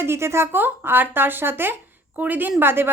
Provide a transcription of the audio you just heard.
দিতে থাকো, আর তার সাথে 20 দিন বাদে।